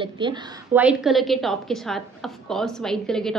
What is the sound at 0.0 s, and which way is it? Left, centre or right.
Speech, centre.